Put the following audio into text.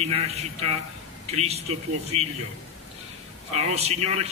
Nascita Cristo tuo Figlio. Fa, oh Signore,